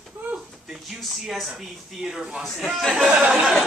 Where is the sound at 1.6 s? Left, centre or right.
Centre.